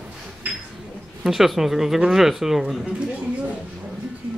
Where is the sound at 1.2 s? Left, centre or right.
Centre.